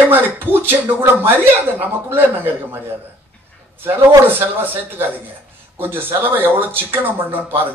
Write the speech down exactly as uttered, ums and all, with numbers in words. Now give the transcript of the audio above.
மாதிரி பூச்செண்டு கூட மரியாதை நமக்குள்ள என்னங்க இருக்கு மரியாதை? செலவோட செலவா சேர்த்துக்காதீங்க. கொஞ்சம் செலவை எவ்வளவு சிக்கனம் பண்ணணும்னு பாருங்க.